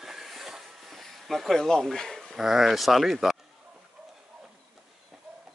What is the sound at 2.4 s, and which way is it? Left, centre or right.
Speech, centre.